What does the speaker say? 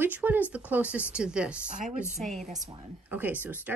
Which one is the closest to this? I would say this one. Okay, so start.